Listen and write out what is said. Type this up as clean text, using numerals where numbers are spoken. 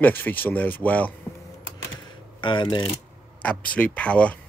Extra features on there as well. And then absolute power.